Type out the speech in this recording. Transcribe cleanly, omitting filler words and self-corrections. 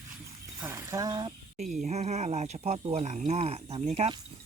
ผ่านครับ455ลายเฉพาะตัวหลังหน้าตามนี้ครับ